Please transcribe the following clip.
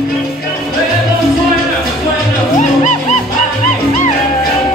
Pero suenan, suenan los timbales.